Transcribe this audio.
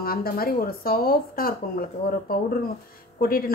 அந்த மாதிரி ஒரு சாஃப்டாக இருக்கும் உங்களுக்கு. ஒரு பவுட்ரு கொட்டிட்டு.